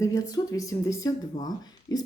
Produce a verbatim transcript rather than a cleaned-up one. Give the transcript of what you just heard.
дев'ятсот вісімдесят два із